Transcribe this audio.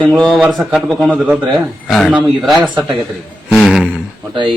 ತಿಂಗಳು ವರ್ಷ ಕಟ್ಬೇಕು ಅನ್ನೋದು ಇರತ್ರಿ. ನಮಗ್ ಇದ್ರಾಗ ಸೆಟ್ ಆಗೈತ್ರಿ. ಹ್ಮ್ ಹ್ಮ್ ಒಟ್ಟ.